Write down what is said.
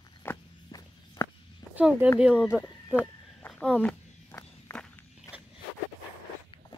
It's only gonna be a little bit, but.